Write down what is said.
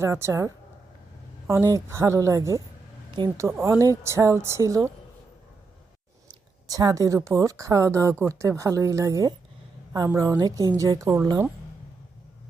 আচার অনেক ভালো লাগে, কিন্তু অনেক ঝাল ছিল। ছাদের উপর খাওয়া দাওয়া করতে ভালোই লাগে, আমরা অনেক এনজয় করলাম।